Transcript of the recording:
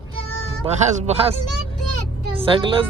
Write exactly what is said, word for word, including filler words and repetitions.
बस बस, सगळंच.